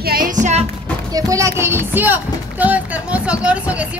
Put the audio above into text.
A ella, que fue la que inició todo este hermoso corso que siempre.